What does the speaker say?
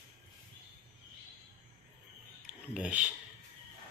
Guys.